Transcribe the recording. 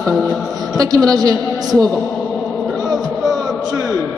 Fajnie. W takim razie słowo. Raz, dwa, trzy.